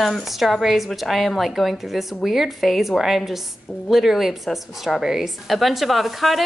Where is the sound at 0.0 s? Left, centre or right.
Centre.